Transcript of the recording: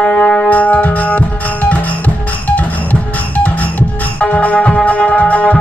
(no speech)